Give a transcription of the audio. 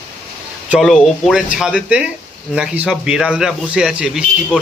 চলো ওপরের ছাদেতে নাকি সব বেড়ালরা বসে আছে, বৃষ্টি।